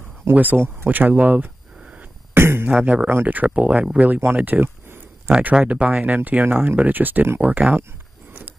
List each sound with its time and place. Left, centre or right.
0.3 s speech: right
2.3 s beatboxing: right
3.1 s speech: right